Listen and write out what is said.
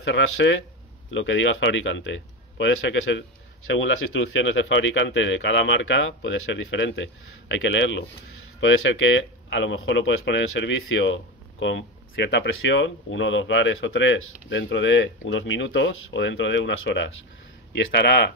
Cerrarse lo que diga el fabricante. Puede ser que según las instrucciones del fabricante de cada marca puede ser diferente, hay que leerlo. Puede ser que a lo mejor lo puedes poner en servicio con cierta presión, 1 o 2 bares o 3, dentro de unos minutos o dentro de unas horas, y estará.